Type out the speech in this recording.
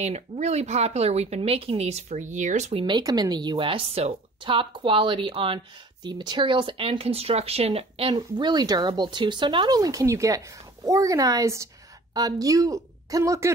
Really popular. We've been making these for years. We make them in the US, so top quality on the materials and construction, and really durable too. So not only can you get organized, you can look good.